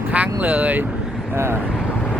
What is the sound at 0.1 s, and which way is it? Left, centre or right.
Vehicle, right.